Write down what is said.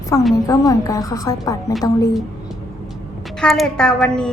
ฝั่งนี้ก็เหมือนกันค่อยๆ ปัดไม่ต้องรีบ Palette ตาวันนี้